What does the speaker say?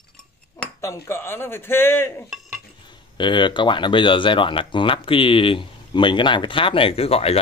Tầm cỡ nó phải thế. Các bạn bây giờ giai đoạn là nắp cái mình cái làm cái tháp này cứ gọi.